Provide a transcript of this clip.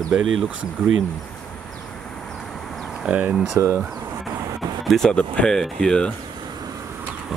The belly looks green. And these are the pair here.